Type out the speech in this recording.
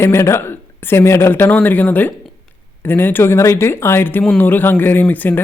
Semi അഡൾട്ടാണ് വന്നിരിക്കുന്നത്. ഇതിന് ചോദിക്കുന്ന റേറ്റ് 1300 ഹംഗേറിയൻ മിക്സിന്റെ.